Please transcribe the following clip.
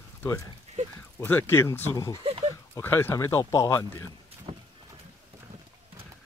对，我在顶住，我开始还没到暴汗点。